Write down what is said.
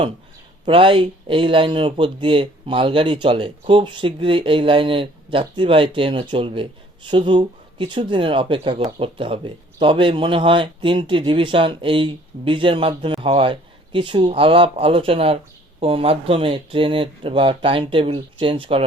প্রায় এই লাইনের উপর দিয়ে মালগাড়ি চলে। খুব শীঘ্রই এই লাইনের যাত্রীবাহী ট্রেনও চলবে, শুধু কিছুদিনের অপেক্ষা করতে হবে। তবে মনে হয় তিনটি ডিভিশন এই ব্রিজের মাধ্যমে হওয়ায় কিছু আলাপ আলোচনার মাধ্যমে ট্রেনের বা time table change করার।